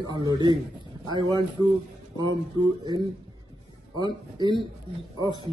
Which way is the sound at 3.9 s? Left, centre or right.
Centre.